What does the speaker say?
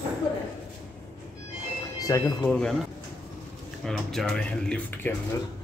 Second floor पे है ना। और अब जा रहे हैं लिफ्ट के अंदर।